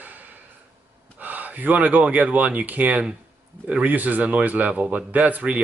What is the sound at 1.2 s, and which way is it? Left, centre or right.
Speech, right.